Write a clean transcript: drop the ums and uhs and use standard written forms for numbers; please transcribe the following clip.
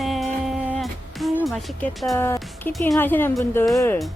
아유, 맛있겠다. keeping 하시는 분들.